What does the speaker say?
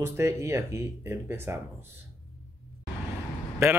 Guste y aquí empezamos. Vean.